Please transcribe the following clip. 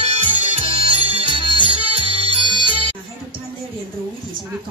ให้ทุกท่านได้เรียนรู้วิถีชีวิต